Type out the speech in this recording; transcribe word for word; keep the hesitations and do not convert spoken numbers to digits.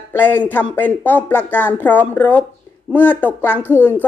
แปลงทำเป็นป้อมปราการพร้อมรบ เมื่อตกกลางคืนก็